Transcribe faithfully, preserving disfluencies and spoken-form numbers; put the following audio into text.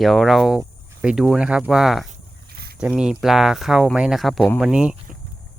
ดี๋ยวเราไปดูนะครับว่า จะมีปลาเข้าไหมนะครับผมวันนี้